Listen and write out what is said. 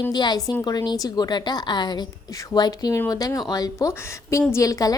দিয়ে আইসিং করে নিয়েছি গোটাটা, আর হোয়াইট ক্রিমের মধ্যে আমি অল্প pink jail colour.